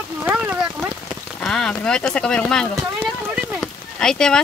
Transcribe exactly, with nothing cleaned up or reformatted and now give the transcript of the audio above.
Primero me lo voy a comer. Ah, primero te vas a comer un mango. Ahí te vas.